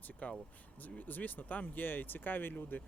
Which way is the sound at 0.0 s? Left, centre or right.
Left.